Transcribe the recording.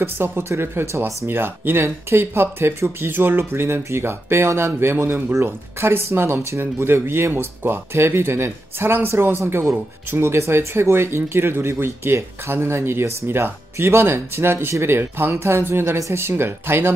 서포트를 펼쳐왔습니다. 이는 K-팝 대표 비주얼로 불리는 뷔가 빼어난 외모는 물론 카리스마 넘치는 무대 위의 모습과 대비되는 사랑스러운 성격으로 중국에서의 최고의 인기를 누리고 있기에 가능한 일이었습니다. 뷔바는 지난 21일 방탄소년단의 새 싱글.